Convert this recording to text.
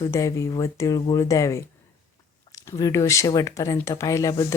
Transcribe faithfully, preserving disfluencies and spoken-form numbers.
द्यावी व तिळगुळ द्यावे. व्हिडिओ शेवटपर्यंत पाहिल्याबद्दल.